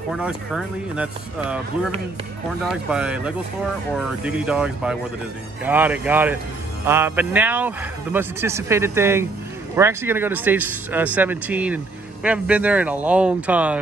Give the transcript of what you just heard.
Corn dogs currently, and that's Blue Ribbon Corn Dogs by Lego Store or Diggity Dogs by World of Disney. Got it, got it. But now, the most anticipated thing, we're actually going to go to stage 17, and we haven't been there in a long time.